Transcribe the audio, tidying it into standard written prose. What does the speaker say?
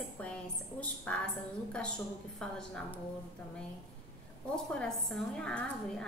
Sequência, os pássaros, o cachorro que fala de namoro também, o coração e a árvore. A